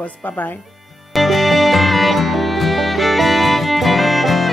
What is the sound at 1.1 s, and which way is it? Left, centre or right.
Music, centre.